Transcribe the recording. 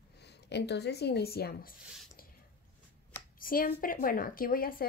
Entonces iniciamos. Siempre, bueno, aquí voy a hacer